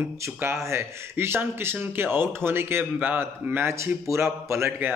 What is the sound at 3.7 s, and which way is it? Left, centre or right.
Speech, right.